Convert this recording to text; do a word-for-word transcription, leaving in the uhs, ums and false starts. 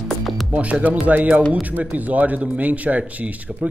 Bom, chegamos aí ao último episódio do Mente Artística. Por